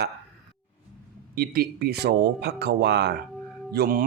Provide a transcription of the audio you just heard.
Itipi so bhagavā